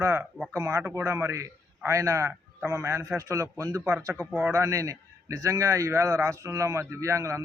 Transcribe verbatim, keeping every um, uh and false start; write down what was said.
ఒక్క మాట కూడా మరి ఆయన తమ మేనిఫెస్టోలో పొందుపరచకపోవడాన్ని నిజంగా ఈవేళ రాష్ట్రంలో మా దివ్యాంగులందరూ.